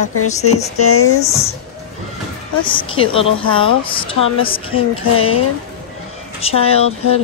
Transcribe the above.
These days. This cute little house, Thomas Kinkade, childhood.